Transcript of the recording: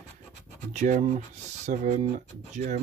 Gem 7 Gem.